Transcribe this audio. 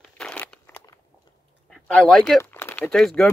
I like it. It tastes good.